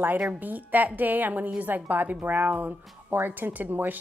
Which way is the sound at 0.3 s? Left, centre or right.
Right.